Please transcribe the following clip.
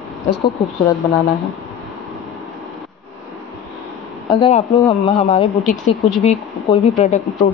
इसको खूबसूरत बनाना है। अगर आप लोग हमारे बुटीक से कुछ भी कोई भी प्रोडक्ट।